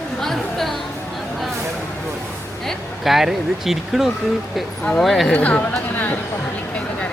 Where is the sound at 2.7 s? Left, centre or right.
Centre.